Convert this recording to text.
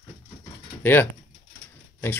Yeah. Thanks.